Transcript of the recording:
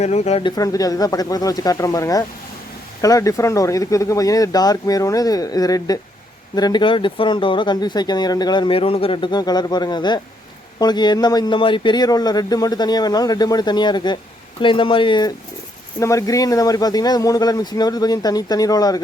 Maroon colour different தெரியும். அதுதான் பக்கத்து பக்கத்தில் வச்சு காட்டுறேன் பாருங்கள். கலர் டிஃப்ரெண்ட் வரும். இதுக்கு இதுக்கு பார்த்தீங்கன்னா இது டார்க் மெரூனு, இது ரெட்டு. இந்த ரெண்டு கலர் டிஃப்ரெண்ட் வரும். கன்ஃபியூஸ் ஆகிக்காதீங்க. ரெண்டு கலர் மெரூனுக்கும் ரெட்டுக்கும் கலர் பாருங்கள். அது உங்களுக்கு எந்த மாதிரி இந்த மாதிரி பெரிய ரோலில் ரெட்டு மட்டும் தனியாக வேணாலும் ரெட்டு மட்டும் தனியாக இருக்குது. இல்லை இந்த மாதிரி க்ரீன் இந்த மாதிரி பார்த்தீங்கன்னா இது மூணு கலர் மிக்சிங் வருது. பார்த்தீங்கன்னா தனி தனி ரோலாக இருக்குது.